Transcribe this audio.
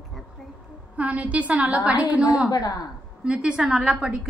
நிதிஷா நல்லா படிக்கணும். நிதிஷா நல்லா படிக்கணும்.